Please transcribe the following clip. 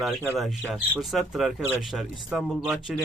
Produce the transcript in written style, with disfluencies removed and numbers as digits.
Arkadaşlar. Fırsattır arkadaşlar. İstanbul Bahçeli.